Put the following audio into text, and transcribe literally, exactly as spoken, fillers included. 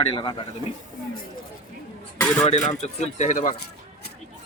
वाडीला राहता का तुम्ही? बीडवाडीला आमच्या चुलते आहेत बघा.